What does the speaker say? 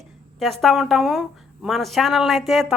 తెస్తూ ఉంటాము. మన ఛానల్ని అయితే.